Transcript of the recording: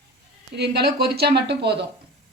இது இந்த அளவுக்கு கொதிச்சா மட்டும் போதும்.